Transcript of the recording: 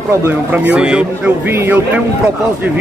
Problema. Para mim hoje eu vim, eu tenho um propósito de vida.